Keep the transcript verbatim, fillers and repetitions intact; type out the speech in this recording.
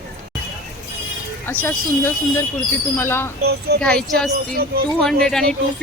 अशा सुंदर सुंदर कुर्ती तुम्हाला घ्यायच्या असतील, टू हंड्रेड आणि टू.